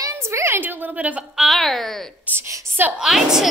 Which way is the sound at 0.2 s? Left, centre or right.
Right.